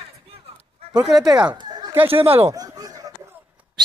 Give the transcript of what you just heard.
¿Por qué le pegan? ¿Qué ha hecho de malo?